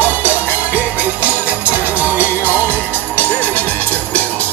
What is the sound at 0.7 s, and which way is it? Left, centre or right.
Music, right.